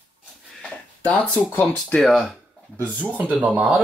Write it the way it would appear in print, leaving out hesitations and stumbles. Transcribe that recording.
Dazu kommt der besuchende Nomade.